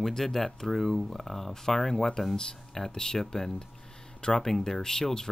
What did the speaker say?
We did that through firing weapons at the ship and dropping their shields.